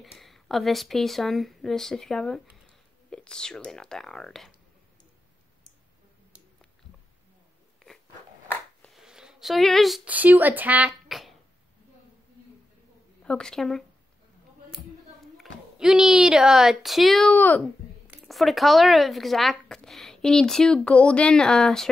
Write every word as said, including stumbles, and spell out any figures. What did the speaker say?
of this piece on this if you have it. It's really not that hard. So here's to attack. Focus camera. You need uh, two, for the color of exact, you need two golden uh,